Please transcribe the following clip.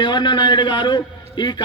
దేవన్న నాయుడు గారు ఈ.